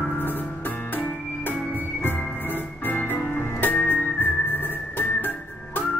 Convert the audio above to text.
(no speech)